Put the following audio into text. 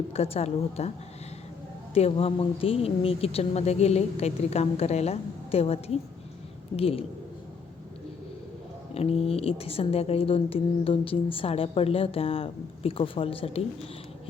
टिपका चालू होता. तेव्हा मग ती, मी किचनमध्ये गेले काहीतरी काम करायला, तेव्हा ती गेली. आणि इथे संध्याकाळी दोन तीन साड्या पडल्या होत्या पिकोफॉलसाठी.